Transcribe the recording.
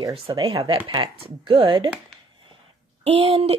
So they have that packed good. And